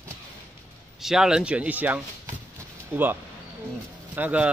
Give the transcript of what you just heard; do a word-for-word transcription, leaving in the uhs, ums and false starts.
虾仁卷一箱，有无？嗯。那个。